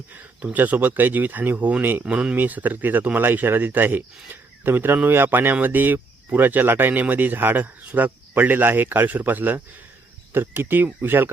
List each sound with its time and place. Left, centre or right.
0.5 s speech: right